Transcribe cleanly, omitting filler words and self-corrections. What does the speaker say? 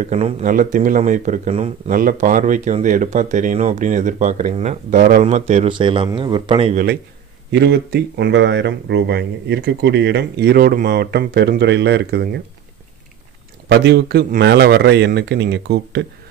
இருக்கணும், நல்ல திமிழ் அமைப்பு இருக்கணும், நல்ல பார்வைக்கு வந்து எடுப்பாக தெரியணும் அப்படின்னு எதிர்பார்க்குறீங்கன்னா தாராளமாக தேர்வு செய்யலாமுங்க. விற்பனை விலை 29,000 ரூபாய்ங்க. இருக்கக்கூடிய இடம் ஈரோடு மாவட்டம் பெருந்துறையில் இருக்குதுங்க. பதிவுக்கு மேலே வர்ற எண்ணுக்கு நீங்கள் கூப்பிட்டு